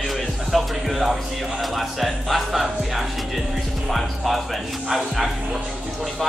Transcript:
Do is I felt pretty good, obviously, on that last set. Last time we actually did 3 sets of 5 as pause bench, I was actually working with 225.